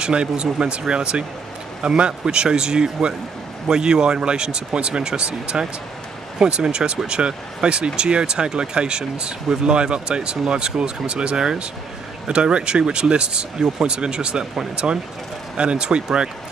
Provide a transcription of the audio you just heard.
Enables augmented reality, a map which shows you where you are in relation to points of interest that you tagged, points of interest which are basically geotag locations with live updates and live scores coming to those areas, a directory which lists your points of interest at that point in time, and then TweetBrag,